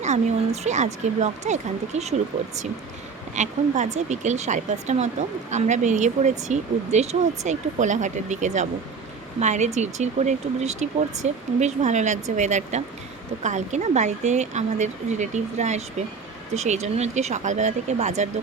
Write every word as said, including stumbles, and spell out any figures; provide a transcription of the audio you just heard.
আমি অনুশ্রী, আজকে ব্লগটা এখান থেকেই শুরু করছি। এখন বাজে বিকেল সাড়ে পাঁচটা মতো। আমরা বেরিয়ে পড়েছি, উদ্দেশ্য হচ্ছে একটু কোলাঘাটের দিকে যাব। বাইরে ঝিরঝির করে একটু বৃষ্টি পড়ছে, বেশ ভালো লাগছে ওয়েদারটা। তো কালকে না বাড়িতে আমাদের রিলেটিভরা আসবে, তো সেই জন্য আজকে সকালবেলা থেকে বাজার।